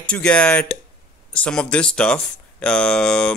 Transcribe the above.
To get some of this stuff.